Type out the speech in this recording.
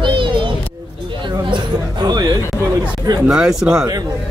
Oh yeah, you can Nice and hot.